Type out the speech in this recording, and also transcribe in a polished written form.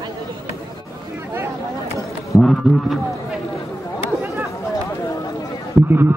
और PKB।